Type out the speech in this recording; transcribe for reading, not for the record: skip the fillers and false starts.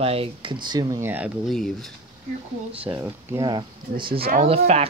By consuming it, I believe. You're cool. So, yeah, this is all the facts.